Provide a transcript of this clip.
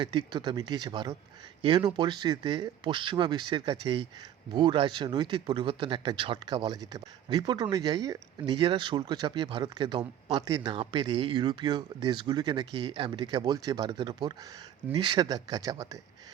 তিক্ততা মিটিয়েছে ভারত। এহেন পরিস্থিতিতে পশ্চিমা বিশ্বের কাছে এই ভূ রাজনৈতিক পরিবর্তন একটা ঝটকা বলা যেতে পারে। রিপোর্ট অনুযায়ী নিজেরা শুল্ক চাপিয়ে ভারতকে দমাতে না পেরে ইউরোপীয় দেশগুলিকে নাকি আমেরিকা বলছে ভারতের ওপর নিষেধাজ্ঞা চাপাতে।